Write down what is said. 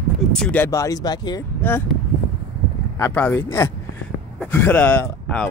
Two dead bodies back here. I probably, yeah. But